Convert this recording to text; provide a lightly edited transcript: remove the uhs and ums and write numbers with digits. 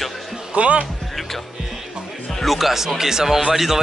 Comment? Lucas. Lucas, ok, ça va, on valide.